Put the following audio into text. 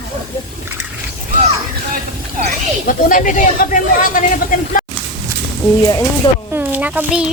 Batunay mo yung kape mo ah, kanina pa timpla. Kuya Indong. Nakabidyo.